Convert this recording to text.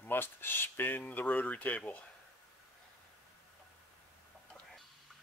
Must spin the rotary table.